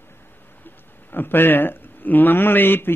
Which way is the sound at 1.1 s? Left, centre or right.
Left.